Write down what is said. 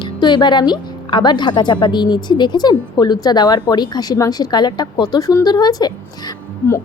তো এবার আমি আবার ঢাকা চাপা দিয়ে নিচ্ছি। দেখেছেন হলুদটা দেওয়ার পরেই খাসির মাংসের কালারটা কত সুন্দর হয়েছে।